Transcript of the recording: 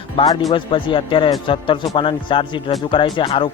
12 દિવસ પછી અત્યારે 1700 પાનાની ચાર્જશીટ રજૂ કરાઈ છે. આરોપ.